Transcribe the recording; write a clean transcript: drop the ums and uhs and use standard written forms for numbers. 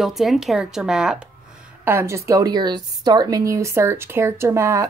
Built-in character map. Just go to your start menu, search character map.